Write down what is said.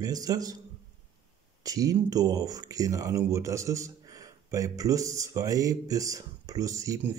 Wer ist das? Thiendorf, keine Ahnung, wo das ist. Bei plus 2 bis plus 7.